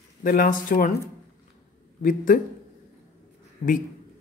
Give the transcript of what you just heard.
The last one with B.